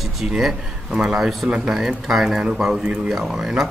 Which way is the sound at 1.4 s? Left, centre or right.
Right.